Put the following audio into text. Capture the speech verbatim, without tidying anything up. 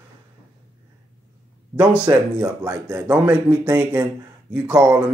Don't set me up like that. Don't make me thinking you calling.